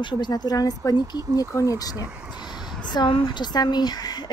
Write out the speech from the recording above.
Muszą być naturalne składniki? Niekoniecznie. Są czasami.